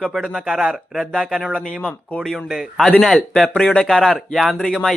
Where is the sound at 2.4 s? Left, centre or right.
Centre.